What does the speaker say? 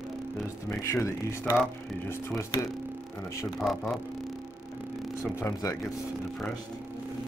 Is to make sure the Estop, you just twist it and it should pop up. Sometimes that gets depressed.